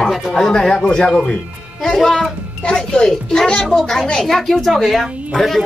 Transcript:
啊，你那遐阁写过去？有啊，遐是对，啊，遐无仝咧。遐九族的啊。遐九。